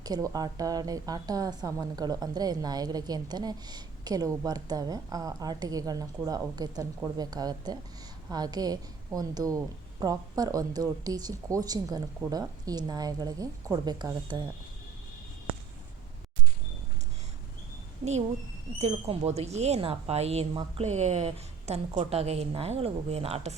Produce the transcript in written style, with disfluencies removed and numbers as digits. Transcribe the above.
ಕೆಲವು ಆಟ ಸಾಮಾನುಗಳು ಅಂದರೆ ನಾಯಿಗಳಿಗೆ ಅಂತಲೇ ಕೆಲವು ಬರ್ತವೆ. ಆ ಆಟಿಕೆಗಳನ್ನ ಕೂಡ ಅವಕ್ಕೆ ತಂದು ಕೊಡಬೇಕಾಗತ್ತೆ. ಹಾಗೆ ಒಂದು ಪ್ರಾಪರ್ ಒಂದು ಟೀಚಿಂಗ್ ಕೋಚಿಂಗನ್ನು ಕೂಡ ಈ ನಾಯಿಗಳಿಗೆ ಕೊಡಬೇಕಾಗತ್ತೆ. ನೀವು ತಿಳ್ಕೊಬೋದು, ಏನಪ್ಪ ಏನು ಮಕ್ಕಳಿಗೆ ತಂದು ಕೊಟ್ಟಾಗ ಈ ನಾಯಿಗಳಿಗೂ ಏನು ಆಟ.